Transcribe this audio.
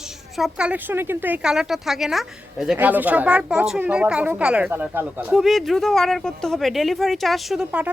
সব কালেকশনে কিন্তু এই কালারটা থাকে না। এই যে কালো কালার, সবার পছন্দের কালো কালার। কালো কালার। খুবই দ্রুত অর্ডার করতে হবে। ডেলিভারি চার্জ শুধু পাঠাবেন।